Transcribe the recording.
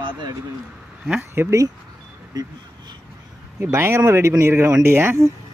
ஆ, எப்படி பயங்கரமாக ரெடி பண்ணியிருக்கிற வண்டியை.